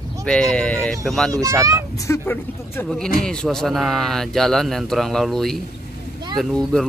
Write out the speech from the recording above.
Pemandu wisata. Begini suasana jalan yang torang lalui, penuh.